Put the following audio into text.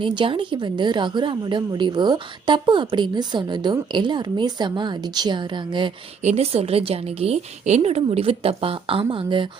ஜானகி வந்து ரகுராமோட முடிவு தப்பு அப்படின்னு சொன்னதும் எல்லாருமே செம அதிர்ச்சி ஆகுறாங்க. என்ன சொல்ற ஜானகி, என்னோட முடிவு தப்பா? ஆமாங்க.